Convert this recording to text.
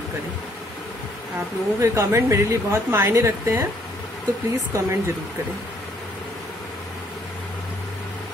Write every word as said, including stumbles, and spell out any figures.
करें। आप लोगों के कमेंट मेरे लिए बहुत मायने रखते हैं, तो प्लीज़ कमेंट ज़रूर करें।